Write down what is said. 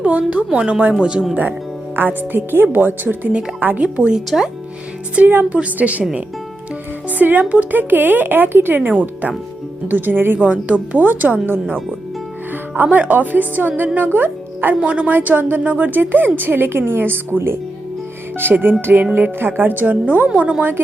বন্ধু মনোময় মজুমদার, আজ থেকে বছর তিনেক আগে পরিচয় শ্রীরামপুর স্টেশনে। শ্রীরামপুর থেকে একই ট্রেনে উঠতাম, দুজনেরই গন্তব্য চন্দননগর। আমার অফিস চন্দননগর আর মনোময় চন্দননগর যেতেন ছেলেকে নিয়ে স্কুলে। সেদিন ট্রেন লেট থাকার জন্য মনোময়কে